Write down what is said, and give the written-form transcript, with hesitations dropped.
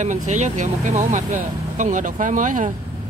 Mình sẽ giới thiệu một cái mẫu mạch công nghệ đột phá mới ha.